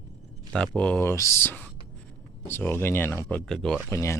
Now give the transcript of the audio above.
Tapos, so ganyan ang pagkagawa ko niyan.